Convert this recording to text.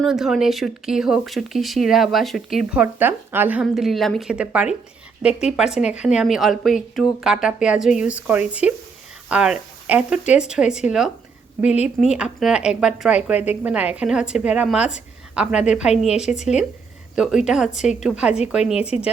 কোনো ধরনের শুটকি হোক, শুটকি শিরা বা শুটকির ভর্তা, আলহামদুলিল্লাহ আমি খেতে পারি। দেখতেই পারছেন এখানে আমি অল্প একটু কাটা পেঁয়াজও ইউজ করেছি, আর এত টেস্ট হয়েছিল, বিলিভ মি, আপনারা একবার ট্রাই করে দেখবেন। আর এখানে হচ্ছে ভেড়া মাছ আপনাদের ভাই নিয়ে এসেছিলেন, তো ওইটা হচ্ছে একটু ভাজি করে নিয়েছি।